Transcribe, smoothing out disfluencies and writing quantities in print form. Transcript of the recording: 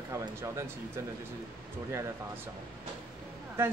开玩笑，但其实真的就是昨天还在发烧。但。